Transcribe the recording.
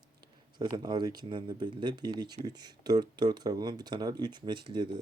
Zaten A'dakinden de belli. 1, 2, 3, 4, 4 karbon, bir tane R, 3 metil diye de.